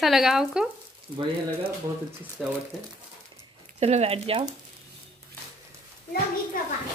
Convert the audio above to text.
कैसा लगा आपको? बढ़िया लगा, बहुत अच्छी सजावट है। चलो बैठ जाओ।